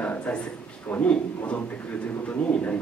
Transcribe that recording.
在籍機構に戻ってくるということになり。